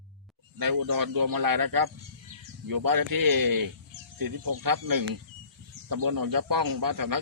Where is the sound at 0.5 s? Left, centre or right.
Right.